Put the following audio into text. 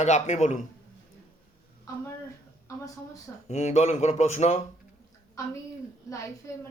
আগে আপনি বলুন। আমার সমস্যা। বলুন, কোনো প্রশ্ন? আমি লাইফে।